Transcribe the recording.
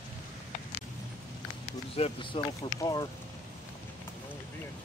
We'll just have to settle for par. And only being